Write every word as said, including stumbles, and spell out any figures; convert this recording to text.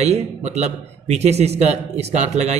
मतलब पीछे से इसका इसका अर्थ लगाइए।